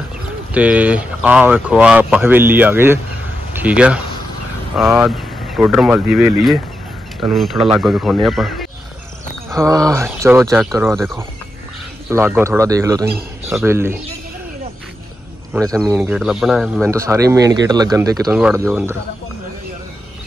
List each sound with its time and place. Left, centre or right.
0.6 s speech: centre
9.5 s speech: centre
10.7 s speech: centre
12.1 s speech: centre
15.6 s speech: centre